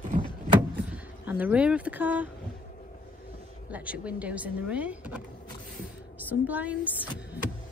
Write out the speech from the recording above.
And the rear of the car, electric windows in the rear, sun blinds.